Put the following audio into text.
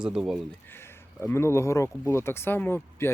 Задоволений. Минулого року було так само, 5.